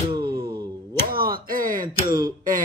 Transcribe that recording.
2, 1 and 2 and.